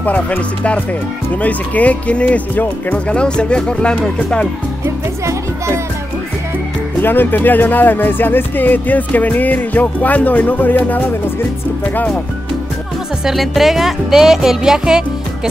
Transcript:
Para felicitarte. Y me dice, ¿qué? ¿Quién es? Y yo, que nos ganamos el viaje a Orlando. ¿Y qué tal? Empecé a gritar de la emoción. Y ya no entendía yo nada. Y me decían, es que tienes que venir. Y yo, ¿cuándo? Y no veía nada de los gritos que pegaba. Vamos a hacer la entrega del viaje que